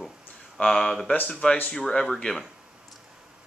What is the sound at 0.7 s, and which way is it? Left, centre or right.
Speech, centre.